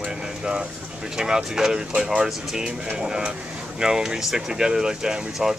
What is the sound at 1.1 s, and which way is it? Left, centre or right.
Speech, centre.